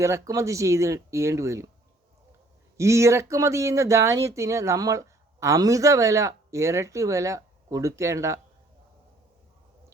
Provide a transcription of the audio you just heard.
ഇറക്കുമതി ചെയ്യേണ്ടി വരും. ഈ ഇറക്കുമതി ചെയ്യുന്ന ധാന്യത്തിന് നമ്മൾ അമിത വില, ഇരട്ടി വില കൊടുക്കേണ്ട.